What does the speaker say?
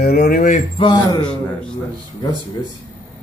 Jel on ima i par? Ne možeš, ne možeš, ne možeš. Ugasi, ugasi.